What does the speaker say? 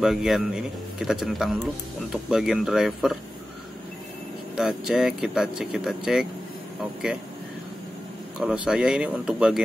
Bagian ini kita centang dulu untuk bagian driver. Kita cek, kita cek, kita cek. Oke. Kalau saya ini untuk bagian